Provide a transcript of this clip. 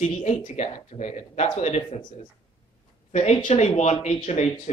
CD8 to get activated. That's what the difference is. So HLA1, HLA2.